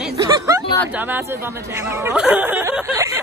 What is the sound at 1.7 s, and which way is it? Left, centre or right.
Speech, centre.